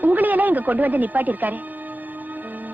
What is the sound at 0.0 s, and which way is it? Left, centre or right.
A woman's voice, right.